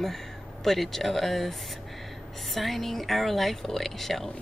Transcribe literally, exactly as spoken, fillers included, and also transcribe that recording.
Footage of us signing our life away, shall we?